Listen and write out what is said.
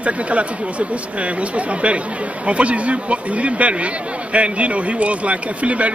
Technically, I think he was supposed to bury. Unfortunately, he didn't bury, and he was like feeling very.